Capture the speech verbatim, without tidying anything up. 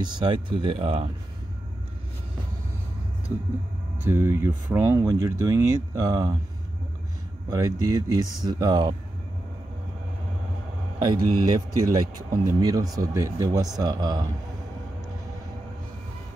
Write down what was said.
Side to the uh, to, to your front when you're doing it. Uh, what I did is uh, I left it like on the middle, so the, there was a, a